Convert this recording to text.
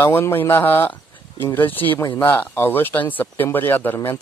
श्रावण महिना हा इंग्रजी महिना ऑगस्ट आणि सप्टेंबर या दरम्यान.